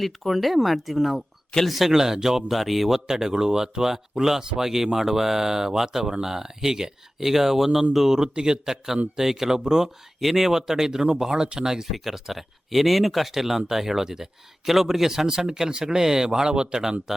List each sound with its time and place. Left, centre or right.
0.0 s speech: centre
1.9 s speech: centre
2.5 s speech: centre
10.2 s speech: centre
11.9 s speech: centre